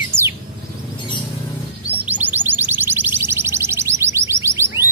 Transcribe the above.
(no speech)